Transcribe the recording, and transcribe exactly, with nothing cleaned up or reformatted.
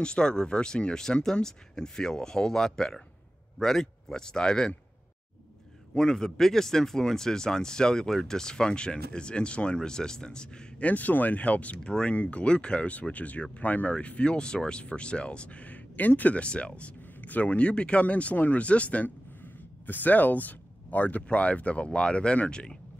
Start reversing your symptoms and feel a whole lot better. Ready? Let's dive in. One of the biggest influences on cellular dysfunction is insulin resistance. Insulin helps bring glucose, which is your primary fuel source for cells, into the cells. So when you become insulin resistant, the cells are deprived of a lot of energy.